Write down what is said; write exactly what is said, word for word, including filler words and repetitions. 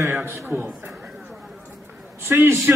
Jak szkło. Szczęście.